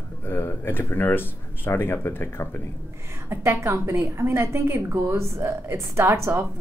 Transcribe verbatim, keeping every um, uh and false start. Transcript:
uh, entrepreneurs starting up a tech company? A tech company. I mean, I think it goes, uh, it starts off.